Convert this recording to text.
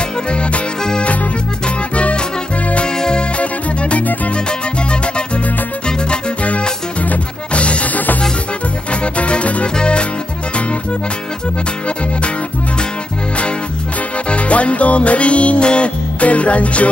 Cuando me vine del rancho.